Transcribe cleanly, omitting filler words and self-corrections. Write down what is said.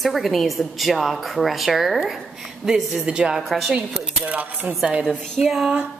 So we're gonna use the jaw crusher. This is the jaw crusher. You put the rocks inside of here.